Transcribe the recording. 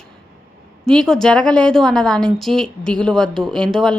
నీకు జరగలేదు అన్న దాని నుంచి దిగులు వద్దు. ఎందువల్ల?